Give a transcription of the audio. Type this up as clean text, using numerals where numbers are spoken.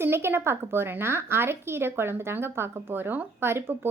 இன்றைக்கி என்ன பார்க்க போகிறோன்னா அரைக்கீரை குழம்பு தாங்க பார்க்க போகிறோம். பருப்பு.